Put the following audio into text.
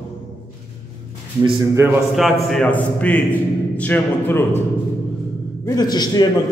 Mislim, devastacija, speed, čemu trud. Vidjet ćeš ti jednog.